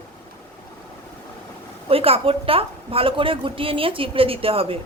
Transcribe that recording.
ওই কাপড়টা ভালো করে গুটিয়ে নিয়ে চিপড়ে দিতে হবে।